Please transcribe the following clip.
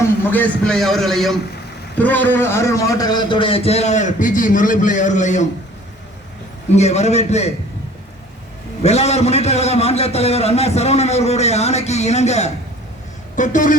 முகேஷ் பிள்ளை அவர்களையும், திருவாரூர் ஆரூர் மாவட்ட கழகத்துடைய செயலாளர் PG Murali பிள்ளை அவர்களையும் இங்கே வரவேற்று, வேளாளர் முன்னேற்ற கழக மாநில தலைவர் அண்ணா சரவணன் அவர்களுடைய ஆணைக்கு இணங்க கொட்டூரில்.